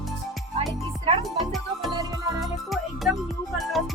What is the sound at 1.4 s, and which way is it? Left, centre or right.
Music, centre.